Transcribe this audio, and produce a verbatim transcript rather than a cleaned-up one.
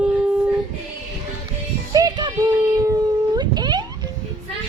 Peekaboo! Eh?